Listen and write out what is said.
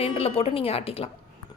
கிரைண்டரில் போட்டு நீங்கள் ஆட்டிக்கலாம்.